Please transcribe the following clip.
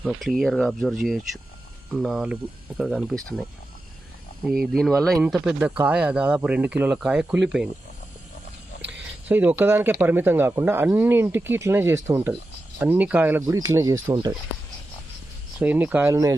మనం క్లియర్గా అబ్జర్వ్ చేయొచ్చు, 4 ఇక్కడ కనిపిస్తున్నాయి. దీనివల్ల ఇంత పెద్ద కాయ, దాదాపు 2 కిలోల కాయ కుళ్ళిపోయింది. సో ఇది ఒక్కదానికే పరిమితం కాకుండా అన్నింటికి ఇట్లనే చేస్తూ ఉంటుంది, అన్ని కాయలకు కూడా ఇట్లనే చేస్తూ ఉంటుంది. సో ఎన్ని కాయలు ఉన్నాయో.